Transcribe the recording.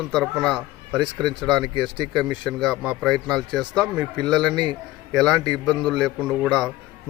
తరపున పరిష్కరించడానికి ఎస్టీ కమిషన్గా మా ప్రయత్నాలు చేస్తాం. మీ పిల్లలని ఎలాంటి ఇబ్బందులు లేకుండా కూడా.